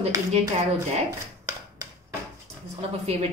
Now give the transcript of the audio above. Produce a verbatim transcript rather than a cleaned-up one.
The Indian Tarot deck. It's one of my favorite.